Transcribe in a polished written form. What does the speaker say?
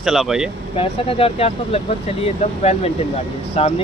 चला होगा ये? 65,000 के आसपास लगभग चली, एकदम वेल मेंटेन गाड़ी है। सामने।